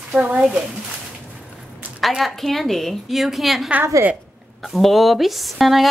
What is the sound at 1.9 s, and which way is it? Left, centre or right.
A woman's voice, centre.